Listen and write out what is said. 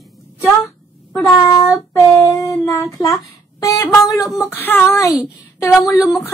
ចុះប្រើពេលណាខ្លះ?ពេលបងលុបមុខហើយ ពេលបងលុបមុខ។